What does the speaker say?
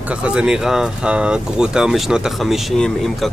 ככה זה נראה הגרוטה משנות ה-50 עם.